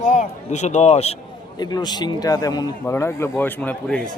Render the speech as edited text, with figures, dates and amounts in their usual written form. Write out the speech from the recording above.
210। এগুলোর শিংটা তেমন ভালো না, এগুলো বয়স মনে হয় পুড়ে গেছে।